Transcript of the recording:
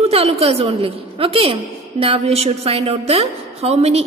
Talukas only. Okay. Now we should find out the how many